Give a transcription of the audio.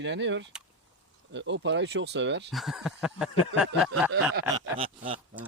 Çiğneniyor. O parayı çok sever.